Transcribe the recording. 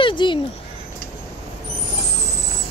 دينا.